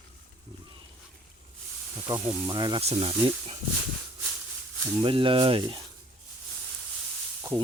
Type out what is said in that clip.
แล้วก็ห่มไม้ลักษณะนี้ ห่มไว้เลย